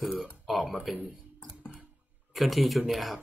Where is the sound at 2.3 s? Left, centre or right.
Centre.